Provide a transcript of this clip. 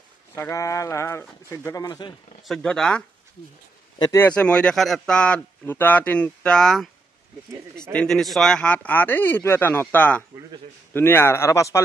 ছাগাল 14টামান আছে। 14টা। এতিয়া আছে মই দেখাত এটা, দুটা, তিনিটা, 3 3 6 7 8, এইটো এটা 9টা। ধুনীয়া। আৰু পাছফালে।